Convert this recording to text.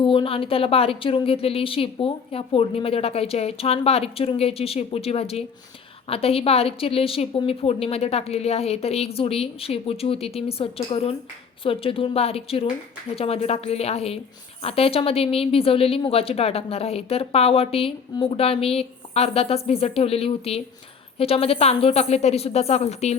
धुवून आणि त्याला बारीक चिरून घेतलेली शेपू या फोडणीमध्ये टाकायची आहे. छान बारीक चिरून घ्यायची शेपूची भाजी. आता ही बारीक चिरलेली शेपू मी फोडणीमध्ये टाकलेली आहे. तर एक जुडी शेपूची होती, ती मी स्वच्छ करून स्वच्छ धुवून बारीक चिरून ह्याच्यामध्ये टाकलेली आहे. आता ह्याच्यामध्ये मी भिजवलेली मुगाची डाळ टाकणार आहे. तर पाव वाटी मूग डाळ मी एक अर्धा तास भिजत ठेवलेली होती. ह्याच्यामध्ये तांदूळ टाकले तरीसुद्धा चालतील.